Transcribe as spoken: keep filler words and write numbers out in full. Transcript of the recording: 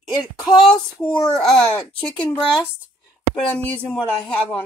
it calls for uh, chicken breast, but I'm using what I have on.